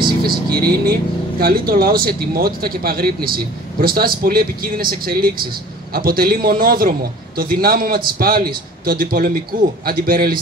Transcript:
Ύφεση και ειρήνη, καλεί το λαό σε ετοιμότητα και επαγρύπνηση μπροστά στις πολύ επικίνδυνες εξελίξεις. Αποτελεί μονόδρομο το δυνάμωμα της πάλης του αντιπολεμικού, αντιιμπεριαλιστικού.